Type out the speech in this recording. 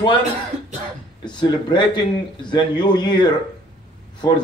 One is celebrating the new year for.